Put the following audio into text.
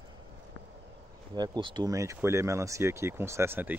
É costume a gente colher melancia aqui com 60